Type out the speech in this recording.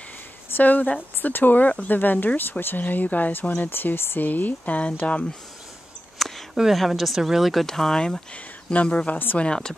So that's the tour of the vendors, which I know you guys wanted to see, and we've been having just a really good time. A number of us went out to